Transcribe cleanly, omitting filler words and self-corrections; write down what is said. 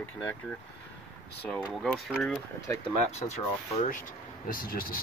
Connector. So we'll go through and take the map sensor off first. This is just a